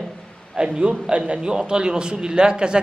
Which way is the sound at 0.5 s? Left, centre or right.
Centre.